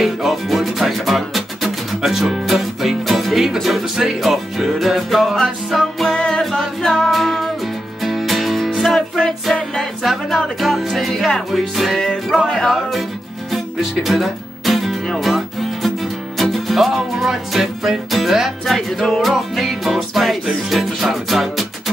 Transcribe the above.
Off, wouldn't take a boat. I took the feet off, even took the seat off. Should have got us somewhere, but no. So Fred said, let's have another cup of tea, and we said, righto. Biscuit with that? Yeah, all right. All right, said Fred. Take the door off, need more space. Do shift for so and so.